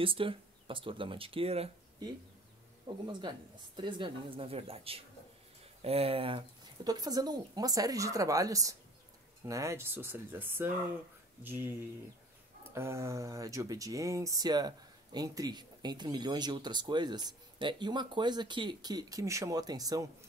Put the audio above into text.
Mister, pastor da Mantiqueira, e algumas galinhas, três galinhas na verdade. Eu tô aqui fazendo uma série de trabalhos, né, de socialização, de obediência, entre milhões de outras coisas, né? E uma coisa que me chamou a atenção.